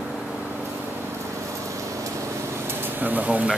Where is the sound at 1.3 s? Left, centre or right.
Right.